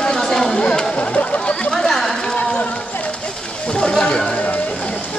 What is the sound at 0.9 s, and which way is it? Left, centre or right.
Speech, left.